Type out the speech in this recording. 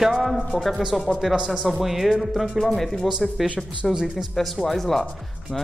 Qualquer pessoa pode ter acesso ao banheiro tranquilamente e você fecha com seus itens pessoais lá, né?